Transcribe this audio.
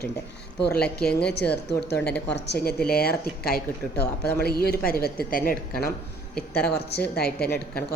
അപ്പോൾ ഉരുളക്കിഴങ്ങ് ചേർത്ത് കൊടുത്തുകൊണ്ട് തന്നെ കുറച്ച് കഴിഞ്ഞാൽ ഇതിലേറെ തിക്കായി കിട്ടും കേട്ടോ. അപ്പോൾ നമ്മൾ ഈ ഒരു പരുവത്തിൽ തന്നെ എടുക്കണം. ഇത്ര കുറച്ച് ഇതായിട്ട് തന്നെ എടുക്കണം.